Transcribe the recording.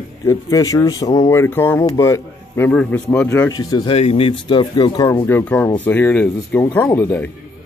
At Fisher's on my way to Carmel, but remember Miss Mudjug, she says, hey, you need stuff, go Carmel, go Carmel. So here it is. It's going Carmel today.